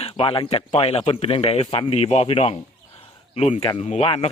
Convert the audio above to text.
ว่าหลังจากปล่อยแล้วเพิ่นเป็นยังไงฝันดีบ่พี่น้อง รุ่นกันหมู่ว่านเนาะ